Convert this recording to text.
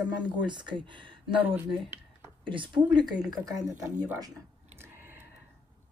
Монгольской Народной Республикой, или какая она там, неважно.